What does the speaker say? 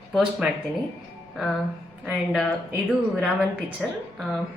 Post ಮಾಡ್ತೀನಿ. And ಇದು Raman picture.